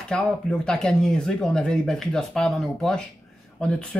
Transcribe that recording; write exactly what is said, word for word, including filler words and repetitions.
Puis là, tant qu'à niaiser, puis on avait des batteries de spare dans nos poches. On a tout de suite